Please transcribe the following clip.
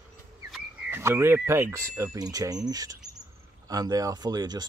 The rear pegs have been changed and they are fully adjustable.